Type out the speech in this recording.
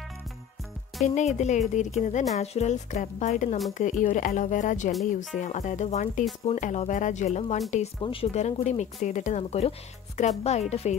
പിന്നെ ഇതിൽ എഴുതിയിരിക്കുന്നത് നാച്ചുറൽ സ്ക്രബായിട്ട് നമുക്ക് ഈ ഒരു aloe vera gel use ചെയ്യാം. അതായത് 1 teaspoon aloe vera ജെല്ലും 1 ടീസ്പൂൺ ഷുഗറും കൂടി മിക്സ് ചെയ്തിട്ട് നമുക്കൊരു സ്ക്രബായിട്ട് ഫേസ്